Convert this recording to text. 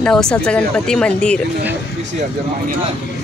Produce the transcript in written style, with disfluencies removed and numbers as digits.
नवसाचं गणपती मंदिर.